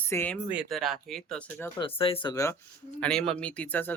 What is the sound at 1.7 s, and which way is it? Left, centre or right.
Speech, left.